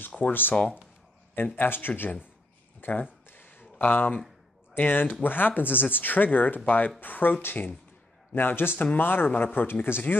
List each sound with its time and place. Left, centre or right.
0.2 s speech: left
2.8 s a sound: left
4.7 s speech: left
9.8 s speech: left